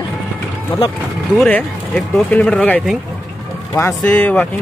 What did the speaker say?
मतलब दूर है, 1-2 किलोमीटर होगा I think. वहाँ से वॉकिंग।